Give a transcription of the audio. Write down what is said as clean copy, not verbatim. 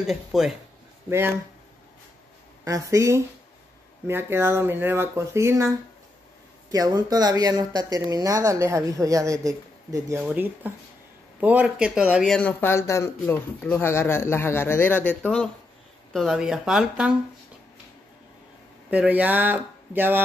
Después, vean, así me ha quedado mi nueva cocina, que aún todavía no está terminada, les aviso ya desde ahorita, porque todavía nos faltan las agarraderas de todo, todavía faltan, pero ya va.